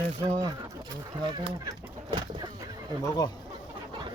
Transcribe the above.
해서 이렇게 하고 먹어.